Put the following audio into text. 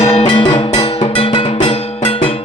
(no speech)